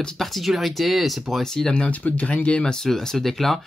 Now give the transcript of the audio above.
La petite particularité, c'est pour essayer d'amener un petit peu de grind game à ce deck-là.